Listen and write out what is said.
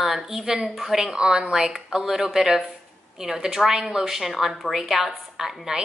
Even putting on like a little bit of, you know, the drying lotion on breakouts at night.